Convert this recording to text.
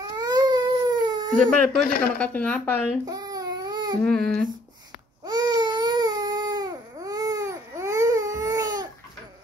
Di ba, pwede ka makatinapay.